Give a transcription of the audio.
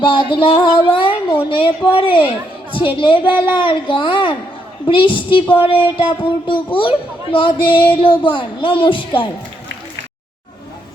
বাদলা হাওয়ায় মনে পড়ে ছেলেবেলার গান, বৃষ্টি পড়ে টাপুর টুপুর, নদে এলো বান। নমস্কার।